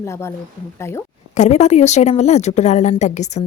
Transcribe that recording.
లాభాలు ఉంటాయో. కరివేపాకు యూస్ చేయడం వల్ల జుట్టు రాలడాన్ని తగ్గిస్తుంది.